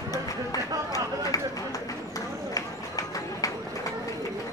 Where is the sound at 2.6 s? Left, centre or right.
Left.